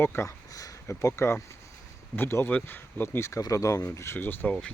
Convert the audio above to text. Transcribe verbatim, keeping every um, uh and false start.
Epoka, epoka budowy lotniska w Radomiu. Dzisiaj został